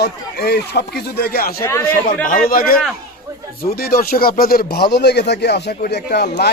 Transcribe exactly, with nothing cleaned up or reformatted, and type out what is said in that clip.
এই সবকিছু দেখে আশা করি সবার ভালো লাগে। যদি দর্শক আপনাদের ভালো লেগে থাকে, আশা করি একটা লাইক।